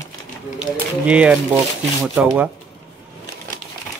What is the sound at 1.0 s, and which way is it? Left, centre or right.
Speech, centre.